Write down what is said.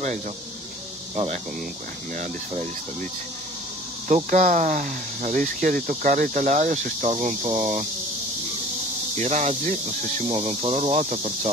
Sfregio. Vabbè, comunque ne ha di sfregi sta bici. Tocca, rischia di toccare il telaio se storgo un po' i raggi o se si muove un po' la ruota, perciò.